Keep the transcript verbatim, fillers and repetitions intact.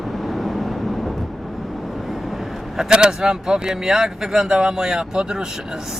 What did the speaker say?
A teraz Wam powiem, jak wyglądała moja podróż z